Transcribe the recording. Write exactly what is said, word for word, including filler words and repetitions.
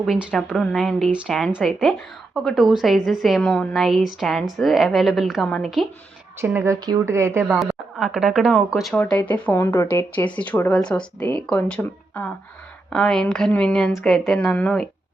చూపించినప్పుడు ఉన్నాయండి ఈ స్టాండ్స్ అయితే. ఒక టూ సైజెస్ ఏమో ఉన్నాయి ఈ స్టాండ్స్ అవైలబుల్గా మనకి. చిన్నగా క్యూట్గా అయితే బాగా అక్కడక్కడ ఒక్కో చోట అయితే ఫోన్ రొటేట్ చేసి చూడవలసి వస్తుంది. కొంచెం ఇన్కన్వీనియన్స్గా అయితే నన్ను.